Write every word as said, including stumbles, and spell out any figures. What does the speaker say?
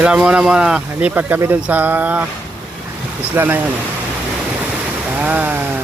Sila muna muna, lipat kami dun sa isla na yun. Eh. Ah.